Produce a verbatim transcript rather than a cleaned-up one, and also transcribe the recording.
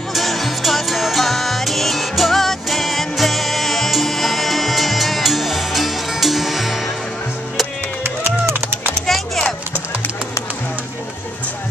Pollutants 'cause nobody put them there. Thank you.